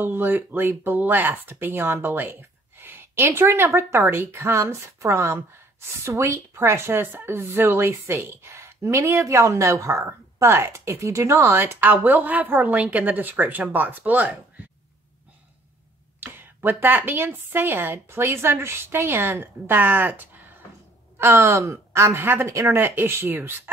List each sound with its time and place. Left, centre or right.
0.0 s a woman's voice: right
16.2 s a woman's voice: right